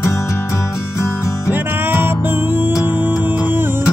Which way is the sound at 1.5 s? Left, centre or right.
Right.